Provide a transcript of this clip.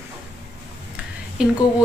इनको वो।